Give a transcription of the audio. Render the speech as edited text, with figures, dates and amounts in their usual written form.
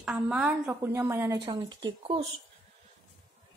Aman, takutnya mainan jangan tikus.